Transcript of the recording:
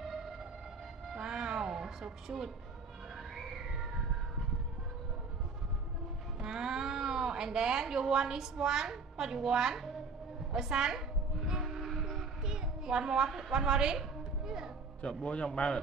Wow, so cute. Wow, and then you want this one? What you want? A sun? One more, one more ring. ចុះបួចង់បើ។